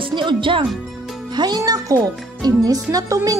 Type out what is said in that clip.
Ni Udyang. Hay nako, inis na tumingin.